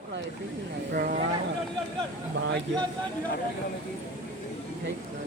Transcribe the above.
ഭാഗ്യം.